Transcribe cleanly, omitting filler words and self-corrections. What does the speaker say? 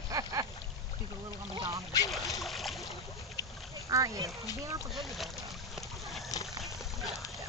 She's a little on the dominant side. Aren't you? You're being awful good today, though.